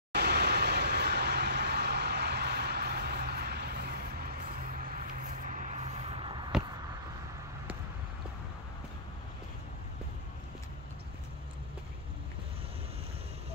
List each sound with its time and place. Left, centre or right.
0.1 s vehicle: right; by 6.5 s centre